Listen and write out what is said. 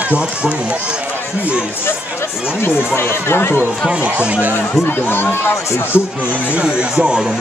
Josh Branch. He is wrangled by a plethora of Comets down there and pulled down a short gain, maybe a yard on the